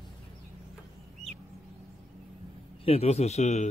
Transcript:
现在读数是。